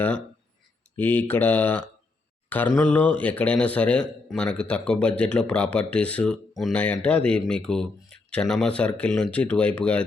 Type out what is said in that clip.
ఇక్కడ కర్నూలులో ఎక్కడైనా సరే మనకు తక్కువ బడ్జెట్లో ప్రాపర్టీస్ ఉన్నాయంటే అది మీకు చెన్నమ్మ సర్కిల్ నుంచి ఇటువైపుగా.